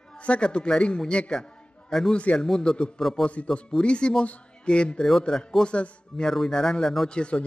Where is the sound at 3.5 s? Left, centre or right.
Left.